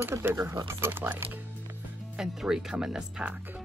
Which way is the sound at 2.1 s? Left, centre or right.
Centre.